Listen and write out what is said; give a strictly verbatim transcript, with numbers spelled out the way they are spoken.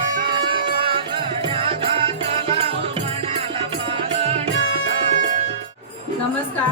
नमस्कार.